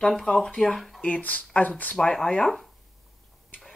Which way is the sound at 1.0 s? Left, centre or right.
Left.